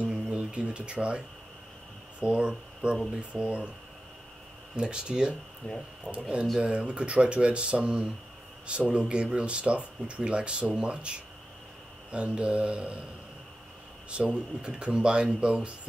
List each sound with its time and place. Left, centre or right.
0.0 s music: right
2.1 s speech: right
4.7 s speech: centre
5.6 s speech: left
6.1 s speech: right
14.1 s speech: right